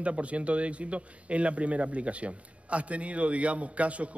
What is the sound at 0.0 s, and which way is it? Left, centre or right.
A man's voice, right.